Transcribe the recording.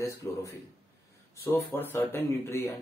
Chlorophyll. So for certain nutrient,